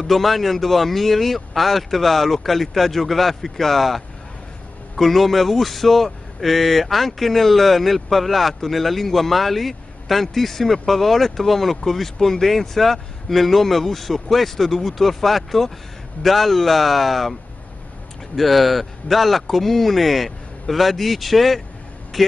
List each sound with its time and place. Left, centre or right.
0.0 s speech: centre